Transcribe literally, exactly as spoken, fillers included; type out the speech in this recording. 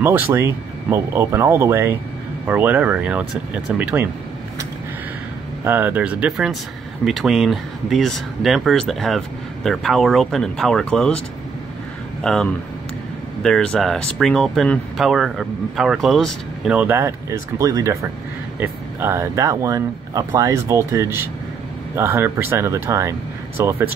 Mostly open all the way, or whatever, you know, it's, it's in between. Uh, there's a difference between these dampers that have their power open and power closed. Um, there's a spring open power or power closed. You know, that is completely different. If uh, that one applies voltage a hundred percent of the time. So if it's